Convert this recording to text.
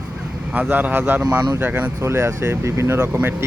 হাজার হাজার মানুষ এখানে চলে আসে বিভিন্ন রকমের।